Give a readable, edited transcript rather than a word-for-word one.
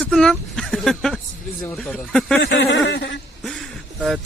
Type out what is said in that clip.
Çıktın lan. Sürpriz yumurtadan. Evet.